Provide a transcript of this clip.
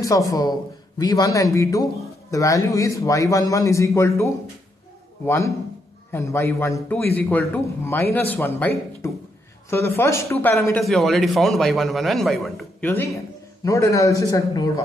Of V1 and V2, the value is y11 is equal to 1 and y12 is equal to minus 1 by 2. So the first two parameters we have already found, y11 and y12, using node analysis at node 1.